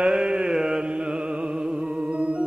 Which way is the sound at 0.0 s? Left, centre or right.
Centre.